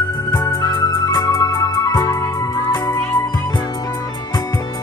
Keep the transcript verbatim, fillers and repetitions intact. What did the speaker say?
(no speech)